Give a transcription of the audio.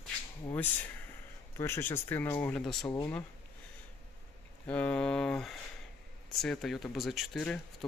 Ось перша частина огляду салону. Це Toyota BZ4.